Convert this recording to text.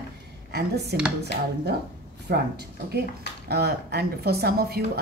and the symbols are in the front. Okay, and for some of you,